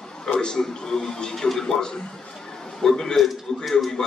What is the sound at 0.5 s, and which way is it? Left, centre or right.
A man's voice, centre.